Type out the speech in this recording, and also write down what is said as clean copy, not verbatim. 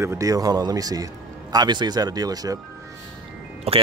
Of a deal. Hold on, let me see. Obviously, it's at a dealership. Okay,